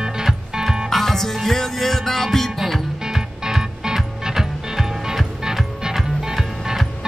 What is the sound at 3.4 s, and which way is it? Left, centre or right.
Music, centre.